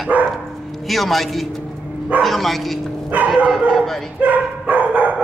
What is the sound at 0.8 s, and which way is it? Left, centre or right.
A man's voice, centre.